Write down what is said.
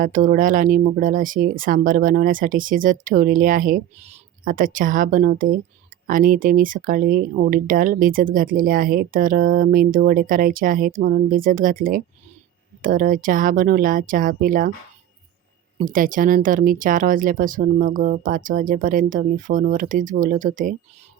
तूर डाळ आणि मूग डाळ अशी सांबार बनवण्यासाठी शिजत ठेवलेली आहे. आता चहा बनवते आणि इथे मी सकाळी उडीद डाळ भिजत घातलेले आहे. तर मेंदूवडे करायचे आहेत म्हणून भिजत घातले. तर चहा बनवला, चहा पिला. त्याच्यानंतर मी 4 वाजल्यापासून मग 5 वाजेपर्यंत मी फोनवरतीच बोलत होते.